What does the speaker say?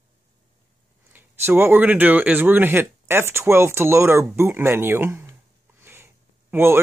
So what we're going to do is we're going to hit F12 to load our boot menu. Well,